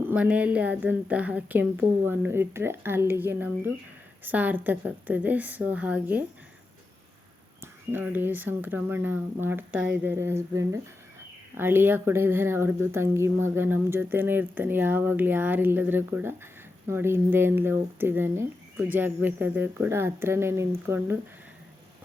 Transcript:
ಮನೆಯಲ್ಲಿ ಆದಂತಹ ಕೆಂಪು ಹೂವನ್ನು ಇಟ್ಟರೆ ಅಲ್ಲಿಗೆ ನಮ್ಮದು ಸಾರ್ಥಕ ಆಗ್ತದೆ. ಸೊ ಹಾಗೆ ನೋಡಿ, ಸಂಕ್ರಮಣ ಮಾಡ್ತಾ ಇದ್ದಾರೆ ಹಸ್ಬೆಂಡ್. ಅಳಿಯ ಕೂಡ ಇದ್ದಾರೆ, ಅವ್ರದ್ದು ತಂಗಿ ಮಗ ನಮ್ಮ ಜೊತೆನೇ ಇರ್ತಾನೆ ಯಾವಾಗಲೂ, ಯಾರಿಲ್ಲದ್ರೆ ಕೂಡ. ನೋಡಿ, ಹಿಂದೆಯಿಂದಲೇ ಹೋಗ್ತಿದ್ದಾನೆ. ಪೂಜೆ ಆಗಬೇಕಾದ್ರೆ ಕೂಡ ಹತ್ರನೇ ನಿಂತ್ಕೊಂಡು.